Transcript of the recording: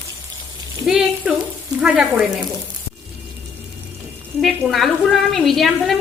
দিয়ে একটু ভাজা করে নেব। দেখুন, আলুগুলো আমি মিডিয়াম ফ্লেম।